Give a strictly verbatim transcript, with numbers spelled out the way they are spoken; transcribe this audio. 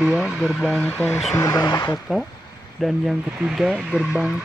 Kedua, gerbang tol Sumedang Kota, dan yang ketiga, gerbang.